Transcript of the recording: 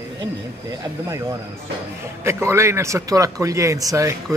E niente, ad maiora al solito. Ecco, lei nel settore accoglienza, ecco,